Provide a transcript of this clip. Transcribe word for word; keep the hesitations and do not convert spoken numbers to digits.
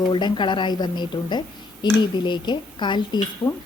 Golden കളറായി വന്നിട്ടുണ്ട്. ഇനി ഇതിലേക്ക് കാൽ ടീസ്പൂൺ.